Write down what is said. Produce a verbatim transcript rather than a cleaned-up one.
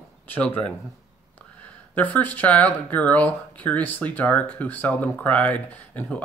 Children. Their first child, a girl, curiously dark, who seldom cried and who